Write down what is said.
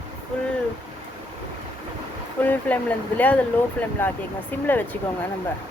Full ஃப்ளேமில் இருந்ததுலேயே அதை low ஃப்ளேமில் ஆக்கிக்கோங்க. சிம்மில் வச்சுக்கோங்க நம்ம.